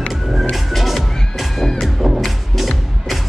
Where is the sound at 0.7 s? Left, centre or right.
Centre.